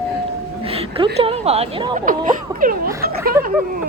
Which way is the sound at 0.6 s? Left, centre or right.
Right.